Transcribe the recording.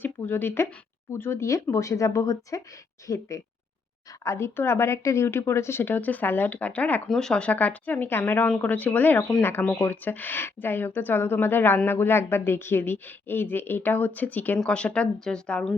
পুজো দিতে, পুজো দিয়ে বসে যাব হচ্ছে খেতে। আদিত্যর আবার একটা ডিউটি পড়েছে, সেটা হচ্ছে স্যালাড কাটার। এখনও শশা কাটছে, আমি ক্যামেরা অন করেছি বলে এরকম ন্যাকামো করছে। যাই হোক, তো চলো তোমাদের রান্নাগুলো একবার দেখিয়ে দিই। এই যে এটা হচ্ছে চিকেন কষাটা, জাস্ট দারুণ।